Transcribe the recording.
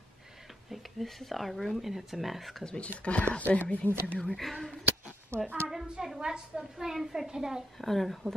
Like, this is our room and it's a mess because we just got up and everything's everywhere. What? Adam said, what's the plan for today? I don't know. Hold on.